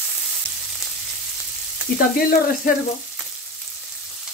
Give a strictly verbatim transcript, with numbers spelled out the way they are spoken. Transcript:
Y también lo reservo.